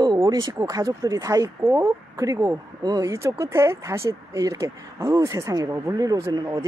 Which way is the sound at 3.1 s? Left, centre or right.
Right.